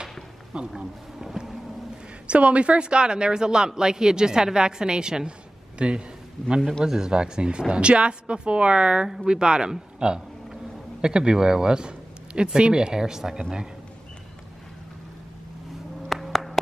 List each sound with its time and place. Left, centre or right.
0.5 s speech: centre
2.2 s speech: right
16.1 s a sound: centre